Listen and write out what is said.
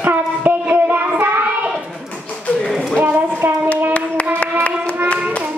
買ってください。よろしくお願いします。